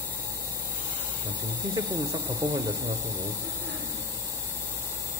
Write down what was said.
자, 지금 흰색 부분 싹 덮어버린다 생각하고.